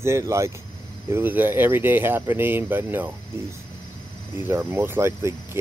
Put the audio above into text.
It like it was an everyday happening, but no, these are most likely.